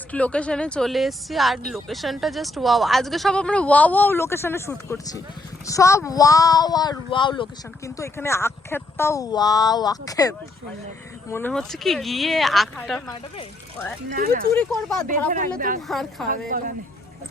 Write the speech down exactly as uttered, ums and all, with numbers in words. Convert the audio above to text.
লোকেশনে চলে এসেছি, আর লোকেশনটা জাস্ট ওয়াও। আজকে সব আমরা ওয়াও ওয়াও লোকেশনে শুট করছি, সব ওয়াও আর ওয়াও লোকেশন। কিন্তু এখানে আখ্যাতটাও ওয়াও আখ্যাত, মনে হচ্ছে কি গিয়ে আখটা তুমি চুরি করবা, ধরা পড়লে তো মার খাবে।